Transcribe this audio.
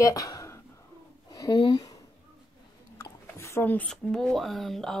Get home from school and I